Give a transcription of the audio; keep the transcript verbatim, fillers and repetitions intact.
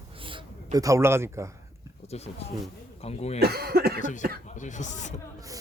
다 올라가니까. 어쩔 수 없지. 응. 강공에 어차피 어차피 졌어.